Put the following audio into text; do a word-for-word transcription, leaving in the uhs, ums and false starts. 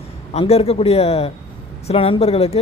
அங்கே இருக்கக்கூடிய சில நண்பர்களுக்கு.